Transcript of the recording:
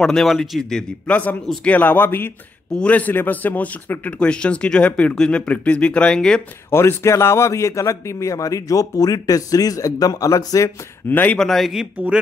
पढ़ने वाली चीज दे दी। प्लस हम उसके अलावा भी पूरे सिलेबस से most expected questions की जो है पेड क्विज में प्रैक्टिस भी कराएंगे। और इसके अलावा भी एक अलग टीम भी हमारी जो पूरी टेस्ट सीरीज एकदम अलग से नई बनाएगी, पूरे।